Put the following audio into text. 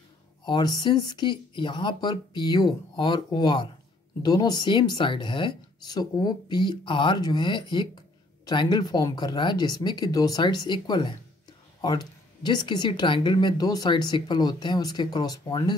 और सिंस की यहाँ पर PO और OR दोनों सेम साइड है, सो OPR जो है एक ट्रायंगल फॉर्म कर रहा है जिसमें कि दो साइड्स इक्वल हैं, और जिस किसी ट्रायंगल में दो साइड्स इक्वल होते हैं उसके करस्पॉन्डिंग।